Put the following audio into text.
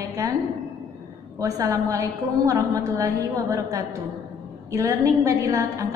Wassalamualaikum warahmatullahi wabarakatuh. E-learning Badilag.